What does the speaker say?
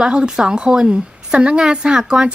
162 คน สำนักงานสหกรณ์